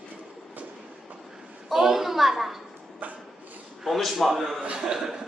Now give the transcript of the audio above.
10 numara. Konuşma.